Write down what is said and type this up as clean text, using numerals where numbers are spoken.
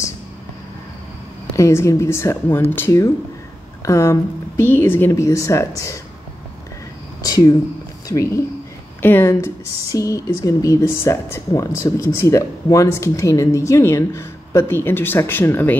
A is going to be the set 1, 2. B is going to be the set 2, 3. And C is going to be the set 1. So we can see that 1 is contained in the union, but the intersection of A